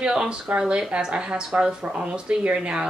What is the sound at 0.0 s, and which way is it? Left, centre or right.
Speech, centre.